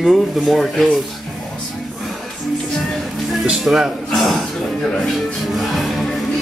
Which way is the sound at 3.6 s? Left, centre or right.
Centre.